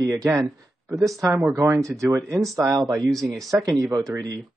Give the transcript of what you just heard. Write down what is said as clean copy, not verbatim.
Again, but this time we're going to do it in style by using a second Evo 3D.